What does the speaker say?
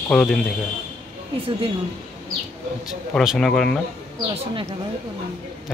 কতদিন থেকে? কিছুদিন হল। আচ্ছা, পড়াশোনা করেন না? পড়াশোনা একেবারে করি না।